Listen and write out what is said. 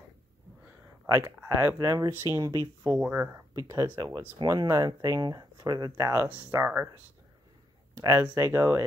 like I've never seen before, because it was 1-0 for the Dallas Stars as they go.